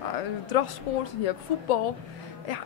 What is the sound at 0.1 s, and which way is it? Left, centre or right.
Speech, left.